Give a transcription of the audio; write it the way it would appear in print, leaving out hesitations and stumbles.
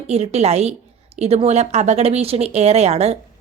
ഇരുട്ടിലായി. ഇതുമൂലം അപകട ഭീഷണി ഏറെയാണ്.